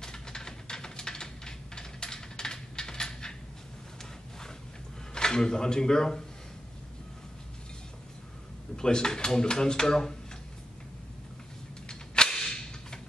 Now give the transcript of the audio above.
Remove the hunting barrel. Replace it with the home defense barrel.